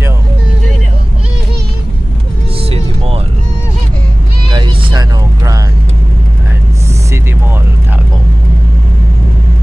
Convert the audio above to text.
Yo. City Mall. Gaisano Grand and City Mall Tagum.